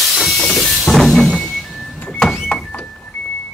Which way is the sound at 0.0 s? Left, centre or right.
Centre.